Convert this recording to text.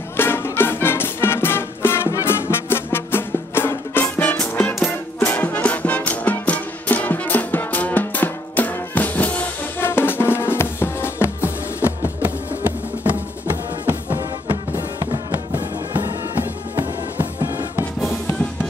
(no speech)